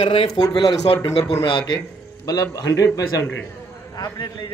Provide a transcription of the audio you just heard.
कर रहे हैं fort villa resort Dungarpur में आके? मतलब 100 में से 100।